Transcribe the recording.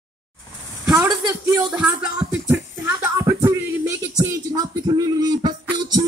How does it feel to have the opportunity to make a change and help the community, but still choose